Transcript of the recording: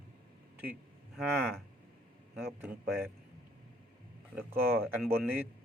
ที่5นะครับถึง8แล้วก็อันบนนี้